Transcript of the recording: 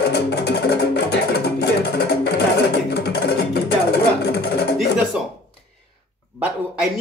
This is the song, but I need.